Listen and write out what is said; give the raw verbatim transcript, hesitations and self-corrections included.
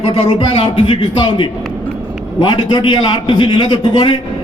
కోట్ల రూపాయలు ఆర్టీసీకి ఇస్తా ఉంది. వాటితోటి ఇలా ఆర్టీసీ నిలదొక్కుకొని.